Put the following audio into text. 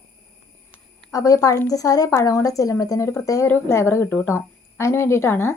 അപ്പോൾ ഈ പഞ്ചസാര പഴം കൂടെ ചെല്ലുമ്പോഴത്തേനും ഒരു പ്രത്യേക ഒരു ഫ്ലേവർ കിട്ടും കേട്ടോ. അതിന് വേണ്ടിയിട്ടാണ്.